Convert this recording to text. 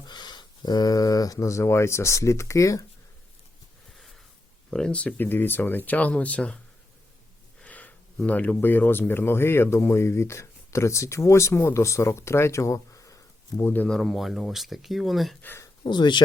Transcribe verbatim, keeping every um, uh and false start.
Е, називаються слідки. В принципі, дивіться, вони тягнуться на будь-який розмір ноги. Я думаю, від тридцять восьмого до сорок третього буде нормально. Ось такі вони. Ну, звичайно.